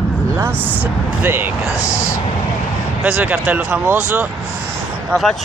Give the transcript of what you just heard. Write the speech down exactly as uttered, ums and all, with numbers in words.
Las Vegas. Questo è il cartello famoso. Ma faccio.